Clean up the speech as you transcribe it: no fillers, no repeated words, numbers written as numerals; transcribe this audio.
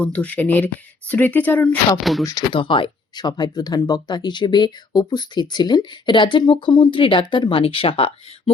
বন্ধু সেনের স্মৃতিচারণ সভা অনুষ্ঠিত হয়। সভায় প্রধান বক্তা হিসেবে উপস্থিত ছিলেন রাজ্যের মুখ্যমন্ত্রী ডাক্তার মানিক সাহা।